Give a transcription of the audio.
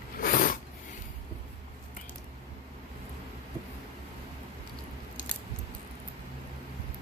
(no speech)